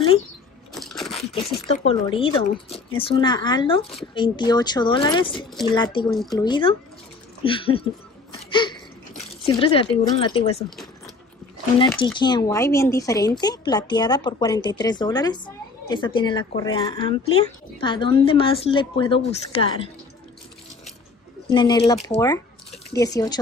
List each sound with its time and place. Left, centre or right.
0.7 s crunch: centre
1.3 s speech: centre
8.5 s a sound: centre
9.4 s speech: centre
12.2 s speech: centre
21.5 s speech: centre
22.7 s a sound: centre
23.0 s speech: centre